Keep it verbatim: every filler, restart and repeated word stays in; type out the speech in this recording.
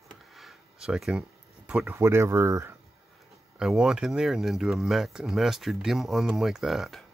So I can put whatever I want in there and then do a max, master dim on them like that.